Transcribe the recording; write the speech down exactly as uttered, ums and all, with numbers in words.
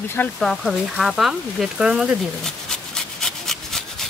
বিশাল টক হবে, হাফ আম গ্রেট করার মধ্যে দিয়ে দেবো।